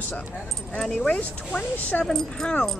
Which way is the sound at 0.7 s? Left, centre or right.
Centre.